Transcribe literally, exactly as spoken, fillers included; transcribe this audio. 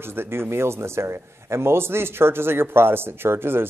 That do meals in this area. And most of these churches are your Protestant churches. There's